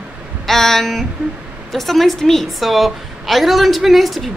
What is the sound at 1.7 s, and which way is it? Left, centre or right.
Speech, centre.